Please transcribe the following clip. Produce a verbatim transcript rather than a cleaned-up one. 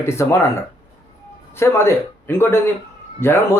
పెట్టిస్తాము అని అన్నారు. సేమ్ అదే. ఇంకోటి ఏంది, జనం.